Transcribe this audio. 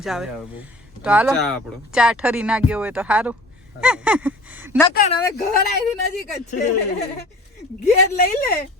આવે. તો હાલો. ચા આપણો. ચા ઠરી ના ગયો હોય તો સારું, નકર હવે ઘર આવી નજીક જ છે, ઘેર લઈ લે.